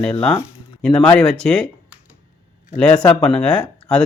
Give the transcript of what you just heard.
பண்ணிடலாம். இந்த மாதிரி வச்சு லேசாக பண்ணுங்கள்.